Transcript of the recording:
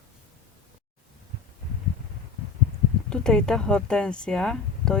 Tutaj ta hortensja to